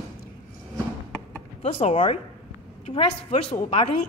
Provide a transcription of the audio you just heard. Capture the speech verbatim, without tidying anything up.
First of all, you press first button.